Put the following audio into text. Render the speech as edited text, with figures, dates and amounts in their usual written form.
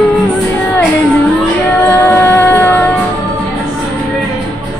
Hallelujah.